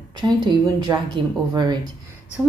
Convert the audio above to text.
Trying to even drag him over it. Some